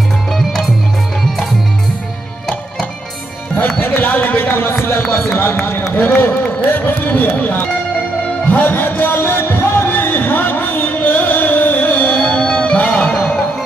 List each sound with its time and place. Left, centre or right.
0.3 s music: centre
3.5 s music: left
5.1 s speech: left
8.5 s music: left
12.2 s music: left